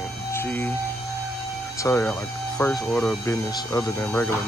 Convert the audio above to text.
G. I tell you, like, first order of business other than regular